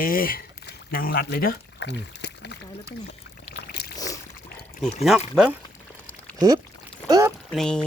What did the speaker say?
นางลัดเลยเด้อ นี่พี่น้องเบิ้ง ฮึบอึบนี